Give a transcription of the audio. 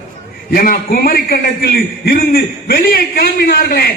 ஏன்னா குமரிக்கண்டத்தில் இருந்து வெளியே கிளம்பினார்களே.